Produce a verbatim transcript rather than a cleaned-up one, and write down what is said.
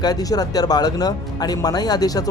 बेकायदेशीर हत्यार बाळगणं आणि मनाई आदेशाचं.